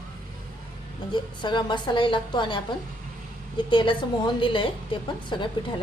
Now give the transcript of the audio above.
म्हणजे सगळा मसालाही लागतो आणि आपण जे तेलाचं मोहन दिलं आहे ते पण सगळ्या पिठाला.